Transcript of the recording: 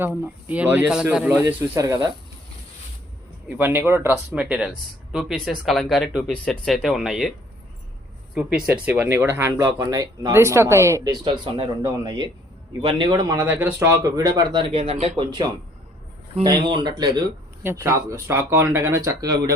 అవును, ఇవన్నీ. బ్లౌజెస్ చూసారు కదా, ఇవన్నీ కూడా dress materials. Two pieces Kalamkari, two piece sets అయితే ఉన్నాయి. Two piece sets ఇవన్నీ కూడా హ్యాండ్ బ్లాక్ ఉన్నాయి. Restock అయ్యాయి. డిజిటల్స్ ఉన్నాయి, రెండు ఉన్నాయి. ఇవన్నీ కూడా మన దగ్గర స్టాక్. వీడియో పెడతానికి ఏంటంటే కొంచెం టైం ఉండట్లేదు. స్టాక్ కావాలంటే కనుక చక్కగా వీడియో.